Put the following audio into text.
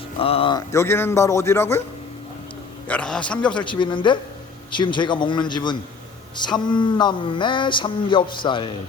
아, 여기는 바로 어디라고요? 여러 삼겹살 집이 있는데 지금 저희가 먹는 집은 삼남매 삼겹살.